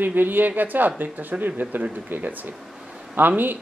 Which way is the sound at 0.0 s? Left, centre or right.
Right.